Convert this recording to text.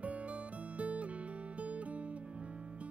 (no speech)